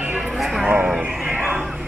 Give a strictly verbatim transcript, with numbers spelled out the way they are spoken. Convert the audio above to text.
Oh.